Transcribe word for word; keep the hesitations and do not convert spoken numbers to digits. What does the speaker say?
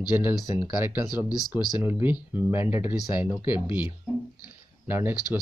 General sign. Correct answer of this question will be mandatory sign. Okay, B. Now next question.